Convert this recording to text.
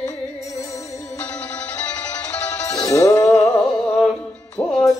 Sang.